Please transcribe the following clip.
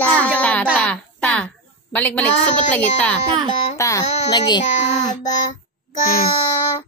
Ta, ta, ta. Balik, balik. Sebut lagi ta. Ta. Lagi. Ba. Ka.